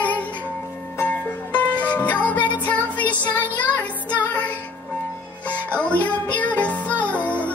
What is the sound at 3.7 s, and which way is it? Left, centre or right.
Music, left.